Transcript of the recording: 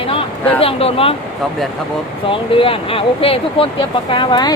เนาะ ครับ เดินเรื่องโดนมั้ 2 เดือนครับผม 2 เดือน โอเค ทุกคนเตรียมปากกาไว้